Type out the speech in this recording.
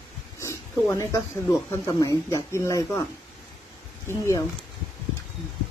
ทุกวันนี้ก็สะดวกทันสมัย อยากกินอะไรก็ กิ้งเดียว